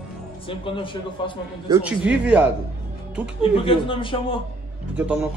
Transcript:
Sempre quando eu chego eu faço uma contenção. Eu te vi, viado. Tu que E por que tu não me chamou? Porque eu tava na